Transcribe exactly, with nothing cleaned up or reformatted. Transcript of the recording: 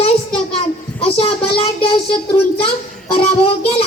शाहिस्ता खान अशा बलाढ्य शत्रूंचा पराभव केला.